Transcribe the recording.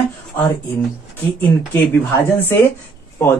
और इनके विभाजन से।